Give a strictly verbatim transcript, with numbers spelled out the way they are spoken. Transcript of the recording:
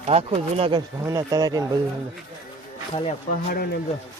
આખું જુનાગઢ ભાવના તળેટી ને બધું સમજો. ખાલી આ પહાડો ને એમ જો.